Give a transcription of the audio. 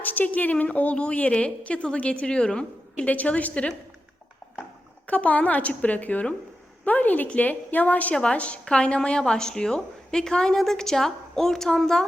Çiçeklerimin olduğu yere kettle'ı getiriyorum. Bir de çalıştırıp kapağını açık bırakıyorum. Böylelikle yavaş yavaş kaynamaya başlıyor ve kaynadıkça ortamda